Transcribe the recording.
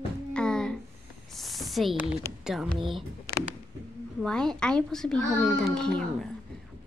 Say, you dummy. Why are you supposed to be holding the camera?